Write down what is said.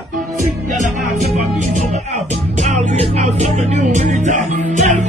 Sick gyal a ask if I me something have. Always have something new with the job.